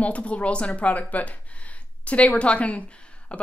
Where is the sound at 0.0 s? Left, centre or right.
Left.